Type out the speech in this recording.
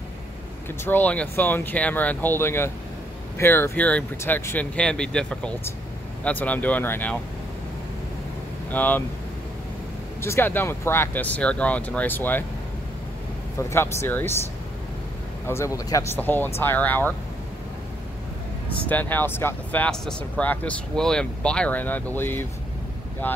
Controlling a phone camera and holding a pair of hearing protection can be difficult. That's what I'm doing right now. Just got done with practice here at Darlington Raceway for the Cup Series. I was able to catch the whole entire hour. Stenhouse got the fastest in practice. William Byron, I believe, got